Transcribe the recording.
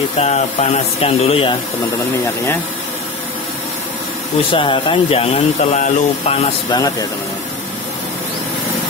Kita panaskan dulu ya teman-teman minyaknya. Usahakan jangan terlalu panas banget ya teman-teman.